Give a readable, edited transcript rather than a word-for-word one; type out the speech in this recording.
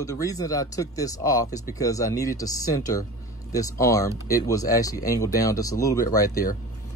The reason that I took this off is because I needed to center this arm. It was actually angled down just a little bit right there.